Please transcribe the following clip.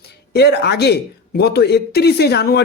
এর আগে গত 31শে জানুয়ারি।